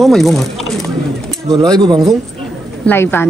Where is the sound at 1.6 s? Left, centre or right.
Centre.